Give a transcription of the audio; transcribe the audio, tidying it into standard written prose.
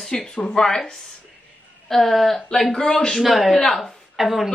Soups with rice. Like grush with pilaf. Everyone.